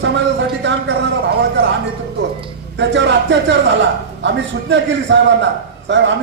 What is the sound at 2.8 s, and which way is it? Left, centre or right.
A man's voice, right.